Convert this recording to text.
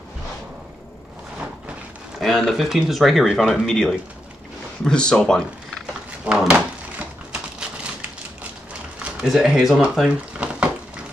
And the 15th is right here. We found it immediately. This is so funny. Is it a hazelnut thing?